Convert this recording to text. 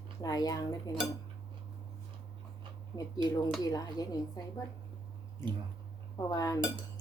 หลายอย่างเลยพี่น้อง เม็ดยีลงยีหลายายหนิงใส่เบิด เพราะว่า